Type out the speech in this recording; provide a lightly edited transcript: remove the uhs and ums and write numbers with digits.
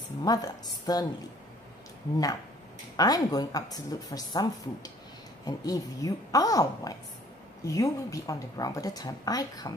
Mother sternly. "Now, I'm going up to look for some food, and if you are wise, you will be on the ground by the time I come.